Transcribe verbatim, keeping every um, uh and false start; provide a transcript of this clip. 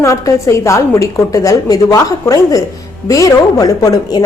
நாட்கள் செய்தால் முடி கொட்டுதல் மெதுவாக குறைந்து வேரோ வலுப்படும்.